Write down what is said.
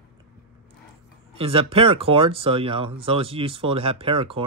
It's a paracord, so you know, it's always useful to have paracord.